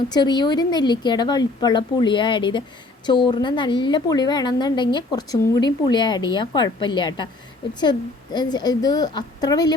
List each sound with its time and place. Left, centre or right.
0.1 s a woman's voice: centre